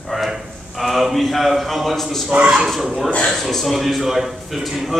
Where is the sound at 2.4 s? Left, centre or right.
Right.